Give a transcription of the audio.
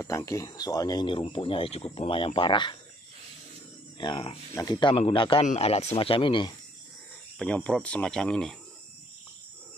Tangki, soalnya ini rumputnya cukup lumayan parah. Ya, dan kita menggunakan alat semacam ini, penyemprot semacam ini.